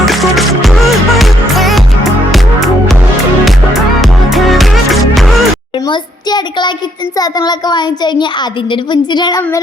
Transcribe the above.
Almost അടുക്കള kitchen സാധനങ്ങളൊക്കെ വാങ്ങിച്ചു കഴിഞ്ഞാൽ അതിന്റെ ഒരു പുഞ്ചിരിയാണ് അമ്മ.